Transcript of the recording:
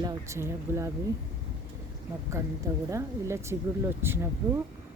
ఎలా వచ్చాయో గులాబీ మొక్క అంతా కూడా ఇలా చిగుర్లు వచ్చినప్పుడు.